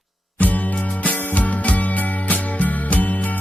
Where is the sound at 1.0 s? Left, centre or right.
Left.